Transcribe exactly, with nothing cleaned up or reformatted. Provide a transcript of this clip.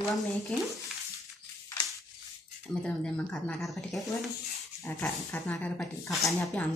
මේකෙන් මෙතන දැන් මම කර්ණාකාර පටි කැපුවානේ. කර්ණාකාර පටි කපන්නේ අපි.